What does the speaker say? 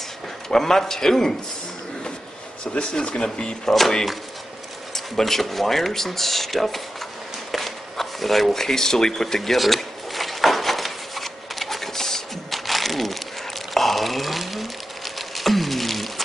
Where my tunes? So this is going to be probably a bunch of wires and stuff that I will hastily put together. Because, ooh.